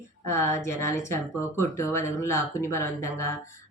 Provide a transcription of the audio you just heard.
జనాల్ని చంపో, కొట్టో, వాళ్ళ దగ్గర లాక్కుని బలవంతంగా.